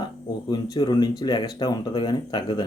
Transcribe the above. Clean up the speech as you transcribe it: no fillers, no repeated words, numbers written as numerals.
1 inch 2 ఇంచులు extra ఉంటుంది కానీ తగ్గదండి.